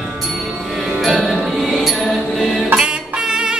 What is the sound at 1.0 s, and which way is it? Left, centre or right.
Music, centre.